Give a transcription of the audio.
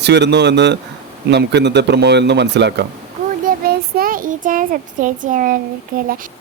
വരുന്നു എന്ന് നമുക്ക് ഇന്നത്തെ പ്രൊമോയിൽ നിന്ന് മനസ്സിലാക്കാം. കൂടുതൽ ഈ ചാനൽ സബ്സ്ക്രൈബ് ചെയ്യാൻ മറക്കില്ല.